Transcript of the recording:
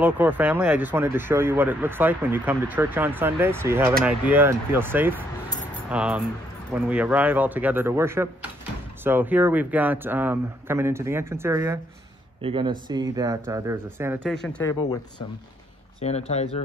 Hello, Core family. I just wanted to show you what it looks like when you come to church on Sunday so you have an idea and feel safe when we arrive all together to worship. So here we've got, coming into the entrance area, you're going to see that there's a sanitation table with some sanitizer.